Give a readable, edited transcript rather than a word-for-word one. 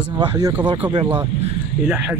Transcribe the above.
لازم واحد يركض ركض يلا يلحق.